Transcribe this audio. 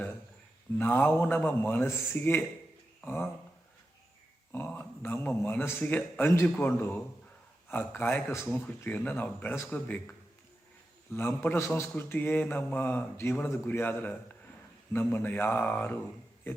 ನಾವು ನಮ್ಮ ಮನಸ್ಸಿಗೆ ಅಂಜಿಕೊಂಡು ಆ ಕಾಯಕ ಸಂಸ್ಕೃತಿಯನ್ನು ನಾವು ಬೆಳೆಸ್ಕೋಬೇಕು. ಲಂಪಟ ಸಂಸ್ಕೃತಿಯೇ ನಮ್ಮ ಜೀವನದ ಗುರಿ ಆದ್ರೆ ನಮ್ಮನ್ನು ಯಾರು.